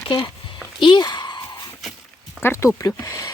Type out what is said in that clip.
І картоплю.